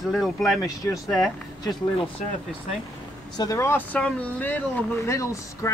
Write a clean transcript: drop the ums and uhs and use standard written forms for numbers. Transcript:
A little blemish just there, just a little surface thing. So there are some little scratches.